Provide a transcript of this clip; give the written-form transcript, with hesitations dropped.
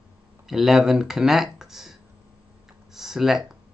11 connect, select.